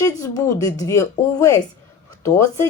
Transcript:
З буди двір увесь. Хто це?